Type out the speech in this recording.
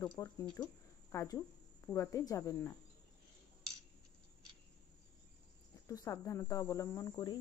ওপর কিন্তু কাজু পুড়াতে যাবেন না, একটু সাবধানতা অবলম্বন করেই।